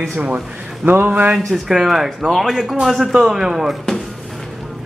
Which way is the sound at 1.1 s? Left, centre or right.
Right.